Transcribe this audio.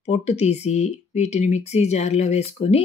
పొట్టు తీసి వీటిని మిక్సీ జార్లో వేసుకొని.